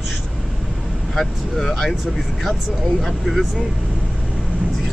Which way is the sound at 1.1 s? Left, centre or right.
Centre.